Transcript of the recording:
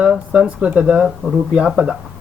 ಸಂಸ್ಕೃತದ ರೂಪ್ಯಾ ಪದ.